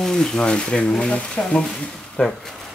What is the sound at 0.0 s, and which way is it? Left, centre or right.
Speech, centre.